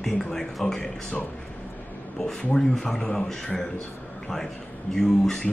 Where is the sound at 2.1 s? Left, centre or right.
Centre.